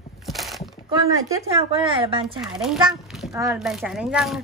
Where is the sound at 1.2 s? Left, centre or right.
Centre.